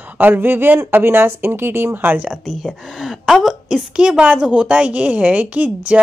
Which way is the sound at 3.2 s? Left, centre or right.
Centre.